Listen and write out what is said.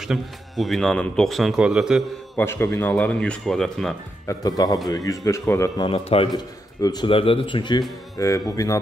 Bu binanın 90 kvadratı başqa binaların 100 kvadratına, hətta daha böyük 105 kvadratına tay bir ölçülərdədir. Çünki bu binada